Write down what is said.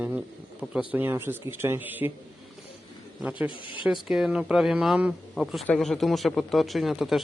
Po prostu nie mam wszystkich części. Znaczy wszystkie no prawie mam, oprócz tego, że tu muszę podtoczyć, no to też.